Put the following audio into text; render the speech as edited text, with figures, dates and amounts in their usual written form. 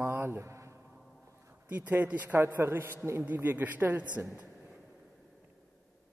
Die Tätigkeit verrichten, in die wir gestellt sind.